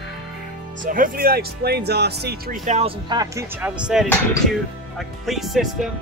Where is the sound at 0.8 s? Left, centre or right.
Right.